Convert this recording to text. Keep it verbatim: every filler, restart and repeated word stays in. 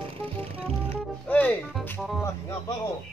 Hei, lagi ngapa kok?